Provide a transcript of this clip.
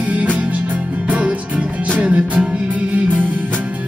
Bullets catching a teeth.